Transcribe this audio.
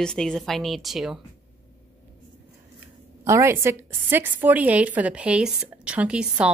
Use these if I need to. All right, $6.48 for the Pace Chunky Salt.